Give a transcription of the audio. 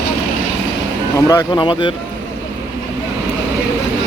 আমরা এখন আমাদের।